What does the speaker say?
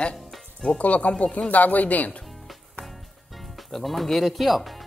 Vou colocar um pouquinho d'água aí dentro. Pega a mangueira aqui, ó.